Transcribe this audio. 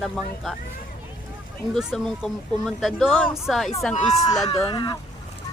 Na bangka. Kung gusto mong pumunta doon sa isang isla doon.